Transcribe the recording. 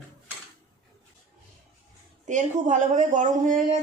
তেল খুব ভালোভাবে গরম হয়ে গেছে।